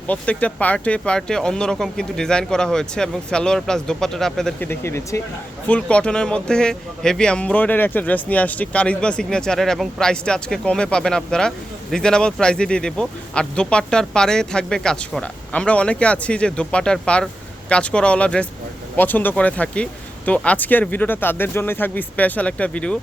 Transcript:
প্রত্যেকটা পার্টে পার্টে অন্যরকম কিন্তু ডিজাইন করা হয়েছে এবং সালোয়ার প্লাস দোপাট্টাটা আপনাদেরকে দেখিয়ে দিচ্ছি। ফুল কটনের মধ্যে হেভি এমব্রয়ডারি একটা ড্রেস নিয়ে আসছি কারিজমা সিগনেচারের, এবং প্রাইসটা আজকে কমে পাবেন আপনারা, রিজনেবল প্রাইসে দিয়ে দেবো। আর দোপাট্টার পারে থাকবে কাজ করা। আমরা অনেকে আছি যে দোপাট্টার পার কাজ করাওয়ালা ড্রেস পছন্দ করে থাকি, তো আজকের ভিডিওটা তাদের জন্যই থাকবে স্পেশাল একটা ভিডিও।